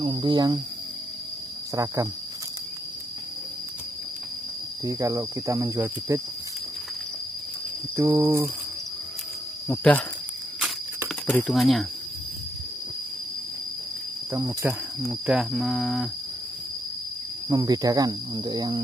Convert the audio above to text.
Umbi yang seragam. Jadi kalau kita menjual bibit itu mudah perhitungannya, atau mudah membedakan untuk yang